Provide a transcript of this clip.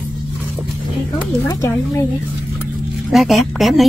Cây có gì quá trời luôn đây vậy? Ra kẹp, kẹp này.